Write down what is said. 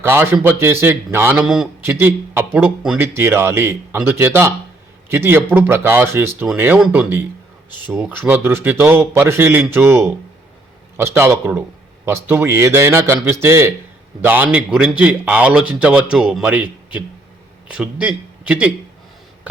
ప్రకాశింపచేసే జ్ఞానము చితి అప్పుడు ఉండి తీరాలి. అందుచేత చితి ఎప్పుడు ప్రకాశిస్తూనే ఉంటుంది. సూక్ష్మ దృష్టితో పరిశీలించు. అష్టావక్రుడు: వస్తువు ఏదైనా కనిపిస్తే దాన్ని గురించి ఆలోచించవచ్చు. మరి శుద్ధి చితి.